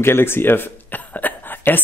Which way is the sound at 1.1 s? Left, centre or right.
Left.